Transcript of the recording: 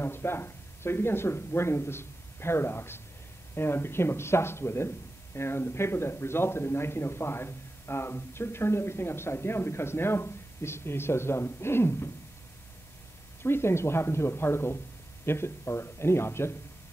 Bounce back. So he began sort of working with this paradox and became obsessed with it. And the paper that resulted in 1905 sort of turned everything upside down, because now he says three things will happen to a particle, or any object,